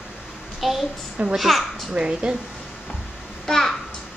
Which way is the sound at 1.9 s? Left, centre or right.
Centre.